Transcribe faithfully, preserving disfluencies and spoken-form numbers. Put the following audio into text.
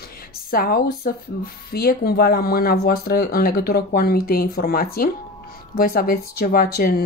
Sau să fie cumva la mâna voastră în legătură cu anumite informații. Voi să aveți ceva ce